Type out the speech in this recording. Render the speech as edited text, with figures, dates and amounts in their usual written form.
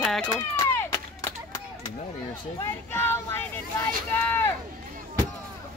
Tackle. He might intercept Way to go, Landon Baker!